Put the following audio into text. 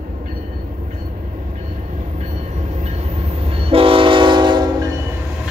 (no speech)